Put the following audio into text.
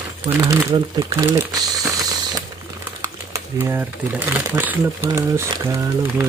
Penahan rantai kalex biar tidak lepas-lepas kalau.